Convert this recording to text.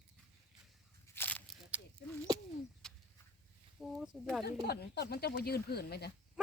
โอ้ สุดยอดอีหลี ต้นมันจะบ่ยืนพื้นไหมจ๊ะ